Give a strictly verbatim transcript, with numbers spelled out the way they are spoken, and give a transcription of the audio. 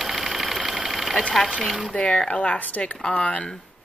Attaching their elastic on.